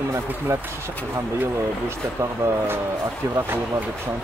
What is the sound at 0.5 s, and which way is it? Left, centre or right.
Speech, right.